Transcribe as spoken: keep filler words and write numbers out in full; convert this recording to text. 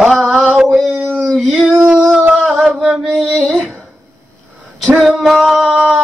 Will you love me tomorrow?